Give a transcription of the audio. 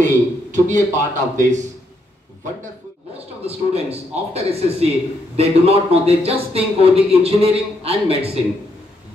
Me to be a part of this wonderful. Most of the students after SSC, they do not know, they just think only engineering and medicine.